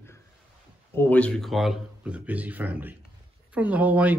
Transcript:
Always required with a busy family. From the hallway,